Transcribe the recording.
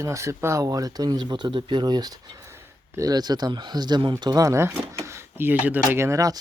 Nasypało, ale to nic, bo to dopiero jest tyle co tam zdemontowane i jedzie do regeneracji.